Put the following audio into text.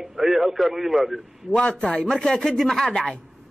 Ayay halkaan u yimaadeen. Waa tahay, markaa kadib maxaa dhacay?